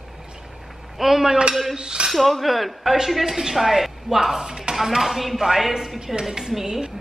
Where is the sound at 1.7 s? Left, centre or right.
Right.